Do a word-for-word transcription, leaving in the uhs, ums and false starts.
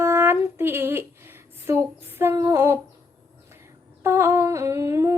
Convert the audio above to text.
นติสุขสงบ ต้อง